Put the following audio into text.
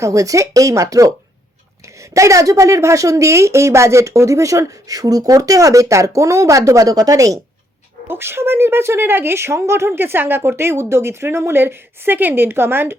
হয়েছে এই মাত্র। তাই রাজ্যপালের ভাষণ দিয়েই এই বাজেট অধিবেশন শুরু করতে হবে তার কোনো বাধ্যবাধকতা নেই। লোকসভা নির্বাচনের আগে সংগঠনকে চাঙ্গা করতে উদ্যোগী তৃণমূলের second in command.